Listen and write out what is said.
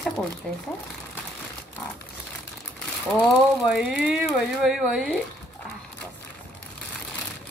खोलते हैं इसे। हाँ। ओ भाई भाई भाई भाई, बस।